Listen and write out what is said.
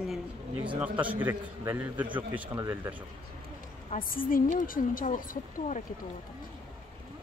Негизинен акташы керек, далилдер жок, эч кандай далилдер жок. А сизди эмне үчүн мынчалык соттоо аракети болуп атат?